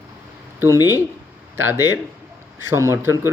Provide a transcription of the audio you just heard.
তুমি তাদের সমর্থন।